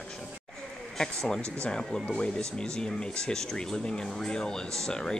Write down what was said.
Excellent example of the way this museum makes history living and real is right.